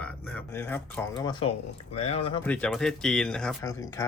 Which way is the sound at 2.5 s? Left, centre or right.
Centre.